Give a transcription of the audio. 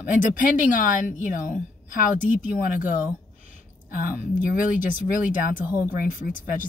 And depending on, you know, how deep you want to go, you're really just really down to whole grain fruits, vegetables.